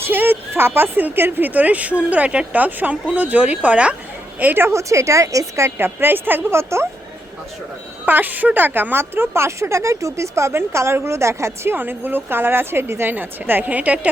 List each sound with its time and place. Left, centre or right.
0.1 s speech: right
4.4 s a woman's voice: right
5.7 s speech: right
8.0 s speech: right
11.7 s speech: right